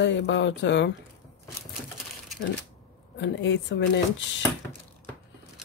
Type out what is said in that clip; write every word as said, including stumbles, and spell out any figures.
About uh, an, an eighth of an inch.